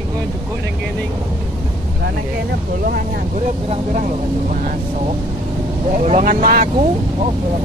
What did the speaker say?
Engko njupuk ning kene. Lah nek kene bolongan nganggur ya pirang-pirang lho, Mas. Masuk. Bolongan aku. Oh, bolongan.